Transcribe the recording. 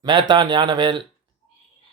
Mehta Gnanavel.